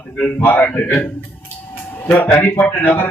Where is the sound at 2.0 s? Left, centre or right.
Left.